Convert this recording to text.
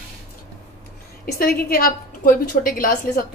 इस तरीके के आप कोई भी छोटे गिलास ले सकते।